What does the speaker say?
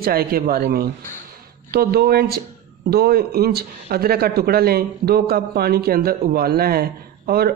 चाय के बारे में। तो 2 इंच अदरक का टुकड़ा लें, 2 कप पानी के अंदर उबालना है और।